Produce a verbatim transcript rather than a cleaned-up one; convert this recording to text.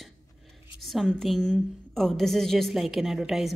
Something, oh, this is just like an advertisement.